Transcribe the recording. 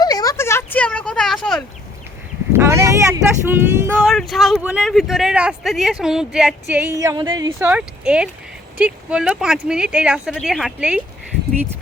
এবার তো যাচ্ছি আমরা কোথায় আসল? আমরা এই একটা সুন্দর ঝাউবনের ভিতরে রাস্তা দিয়ে সমুদ্রে যাচ্ছি। এই আমাদের রিসর্ট এর ঠিক বললো 5 মিনিট এই রাস্তাটা দিয়ে হাঁটলেই বিচ।